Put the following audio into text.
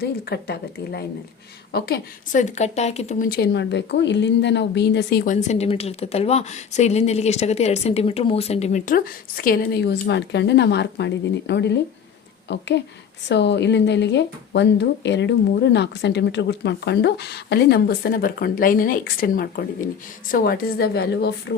ಇಲ್ಲಿ ಕಟ್ ಆಗುತ್ತೆ ಈ ಲೈನಲ್ಲಿ. ಓಕೆ, ಸೊ ಇದು ಕಟ್ ಹಾಕಿಂತ ಮುಂಚೆ ಏನು ಮಾಡಬೇಕು? ಇಲ್ಲಿಂದ ನಾವು ಬಿಯಿಂದ ಸಿಗೆ 1 ಸೆಂಟಿಮೀಟ್ರ್ ಇರ್ತೈತಲ್ವಾ? ಸೊ ಇಲ್ಲಿಂದ ಇಲ್ಲಿಗೆ ಎಷ್ಟಾಗುತ್ತೆ? 2 ಸೆಂಟಿಮೀಟ್ರ್, 3 ಸೆಂಟಿಮೀಟ್ರ್ ಸ್ಕೇಲನ್ನು ಯೂಸ್ ಮಾಡ್ಕೊಂಡು ನಾನು ಮಾರ್ಕ್ ಮಾಡಿದ್ದೀನಿ ನೋಡಿಲ್ಲಿ. ಓಕೆ, ಸೊ ಇಲ್ಲಿಂದ ಇಲ್ಲಿಗೆ 1, 2, 3, 4 ಸೆಂಟಿಮೀಟ್ರ್ ಗುರ್ತು ಮಾಡ್ಕೊಂಡು ಅಲ್ಲಿ ನಂಬರ್ಸನ್ನು ಬರ್ಕೊಂಡು ಲೈನನ್ನು ಎಕ್ಸ್ಟೆಂಡ್ ಮಾಡ್ಕೊಂಡಿದ್ದೀನಿ. So what is the value of